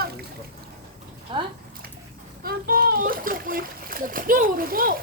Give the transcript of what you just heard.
Hah? Apa? Duro, bo.